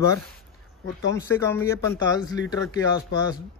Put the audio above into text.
बार, और कम से कम ये 45 लीटर के आसपास।